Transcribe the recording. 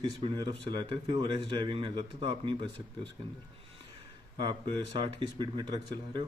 की स्पीड में रफ चलाते हैं, फिर वो रैश ड्राइविंग में आ जाता है, तो आप नहीं बच सकते उसके अंदर। आप 60 की स्पीड में ट्रक चला रहे हो।